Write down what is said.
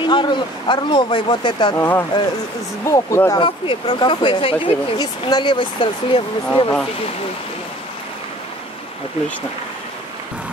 Орловой вот это, ага. Сбоку. Ладно. Там. Кафе, в кафе зайдете. И на левой стороне, слева сидит женщина. Отлично.